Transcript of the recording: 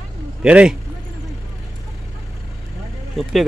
Pera aí. Deixa eu pegar.